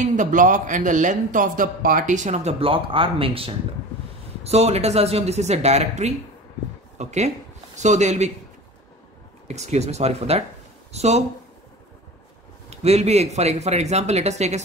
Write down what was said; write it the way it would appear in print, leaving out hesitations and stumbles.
The block and the length of the partition of the block are mentioned. So let us assume this is a directory. Okay, so there will be, excuse me, sorry for that. So we will be, for example, let us take a